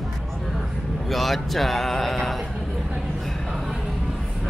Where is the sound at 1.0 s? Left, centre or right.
Centre.